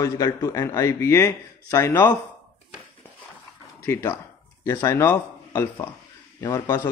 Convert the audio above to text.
Equal to NIBA sine of theta या sign of alpha. ये हमारे पास हो।